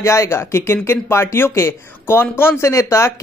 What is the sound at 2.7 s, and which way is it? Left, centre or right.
Speech, left.